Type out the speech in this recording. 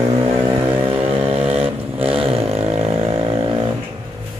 (no speech)